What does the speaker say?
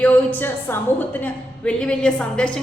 ഉപയോഗിച്ച് സമൂഹത്തിന് വലിയ വലിയ സന്ദേശങ്ങൾ.